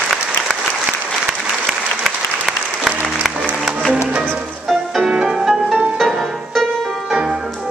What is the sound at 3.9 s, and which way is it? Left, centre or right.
Music, right.